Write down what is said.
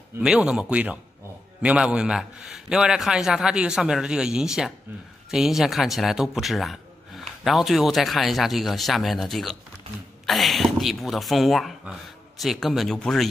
没有那么规整。哦，明白不明白？另外再看一下它这个上面的这个银线，这银线看起来都不自然。然后最后再看一下这个下面的这个，哎，底部的蜂窝，这根本就不是。